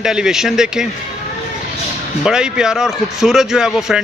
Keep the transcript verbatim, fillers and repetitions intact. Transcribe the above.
Elevation देखें, बड़ा ही प्यारा और ख़ूबसूरत जो है वो फ्रंट।